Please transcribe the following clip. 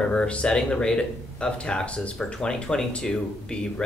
River setting the rate of taxes for 2022 be